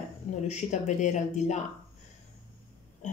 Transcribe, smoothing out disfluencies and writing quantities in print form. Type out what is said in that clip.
Non riuscite a vedere al di là.